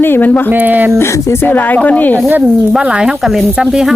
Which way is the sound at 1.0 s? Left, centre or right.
Left.